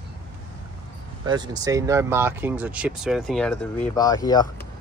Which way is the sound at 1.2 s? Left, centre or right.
Centre.